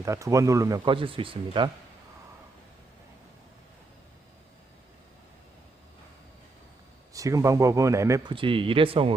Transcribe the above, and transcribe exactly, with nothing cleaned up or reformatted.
두 번 누르면 꺼질 수 있습니다. 지금 방법은 엠에프지 일회성으로.